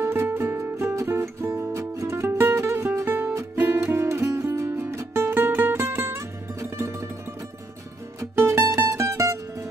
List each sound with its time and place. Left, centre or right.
0.0 s music: right
8.4 s music: right